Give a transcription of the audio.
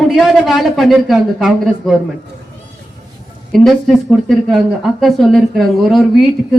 முடியாத வேலை பண்ணிருக்காங்க காங்கிரஸ் கவர்மெண்ட். இண்டஸ்ட்ரீஸ் கொடுத்திருக்காங்க. அக்கா சொல்லிருக்கிறாங்க, ஒரு ஒரு வீட்டுக்கு.